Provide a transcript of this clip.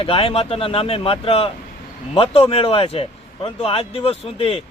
ગાય માતાના નામે માત્ર મતો મેળવાય છે, પરંતુ આજ દિવસ સુધી.